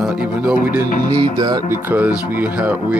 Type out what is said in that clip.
Even though we didn't need that because we